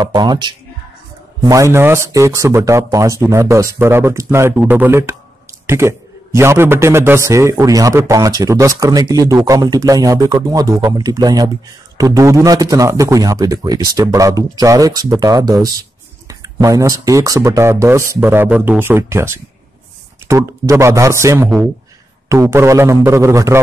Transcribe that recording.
5 minus x बटा 5 दूना 10 बराबर कितना है 288। ठीक है, यहाँ पे बटे में 10 है और यहाँ पे 5 है, तो 10 करने के लिए 2 का मल्टीप्लाई यहाँ पे कर दूंगा, 2 का मल्टीप्लाई यहाँ भी, तो 2 दूना कितना, देखो यहाँ पे देखो एक स्टेप बढ़ा दूं, 4x बटा 10 माइनस x बटा 10 बराबर 288। तो जब आधार सेम हो तो ऊपर वाला नंबर अगर घट रहा।